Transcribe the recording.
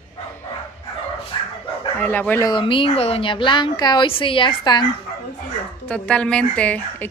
El abuelo Domingo, doña Blanca, hoy sí ya están totalmente.